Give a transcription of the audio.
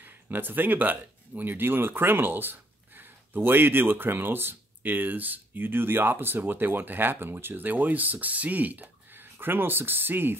And that's the thing about it. When you're dealing with criminals, the way you deal with criminals is you do the opposite of what they want to happen, which is they always succeed. Criminals succeed.